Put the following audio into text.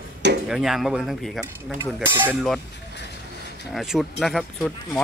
เดี๋ยวย่างมาเบิ่งทั้งผีครับทั้งคุณก็จะเป็นรถ ชุดนะครับชุดหมอ